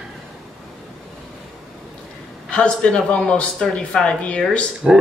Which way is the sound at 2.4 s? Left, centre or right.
Centre.